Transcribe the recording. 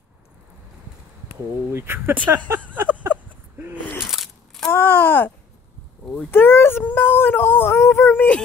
Holy crap. Holy crap. There is melon all over me.